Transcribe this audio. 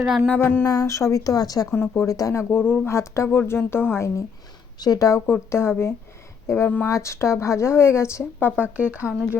রান্না বান্না সবই তো আছে এখনও পড়ে, তাই না? গরুর ভাতটা পর্যন্ত হয়নি, সেটাও করতে হবে। এবার মাছটা ভাজা হয়ে গেছে পাপাকে খাওয়ানোর জন্য।